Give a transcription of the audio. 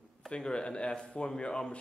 Finger and F, form your embouchure.